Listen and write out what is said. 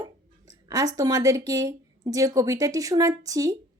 আজ তোমাদেরকে যে কবিতাটি শোনাচ্ছি।